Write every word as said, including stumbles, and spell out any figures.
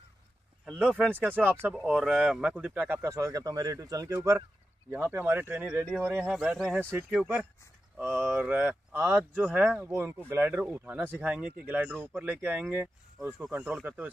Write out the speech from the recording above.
Hello friends, कैसे हो आप सब? और मैं कुलदीप टाक आपका स्वागत करता हूँ मेरे यूट्यूब चैनल के ऊपर। यहाँ पे हमारे ट्रेनी रेडी हो रहे हैं, बैठ रहे हैं सीट के ऊपर, और आज जो है वो उनको ग्लाइडर उठाना सिखाएंगे कि ग्लाइडर ऊपर लेके आएंगे और उसको कंट्रोल करते हुए।